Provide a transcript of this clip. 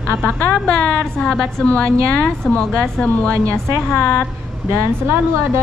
Apa kabar sahabat semuanya? Semoga semuanya sehat dan selalu ada